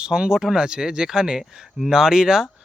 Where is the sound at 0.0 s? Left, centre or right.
Centre.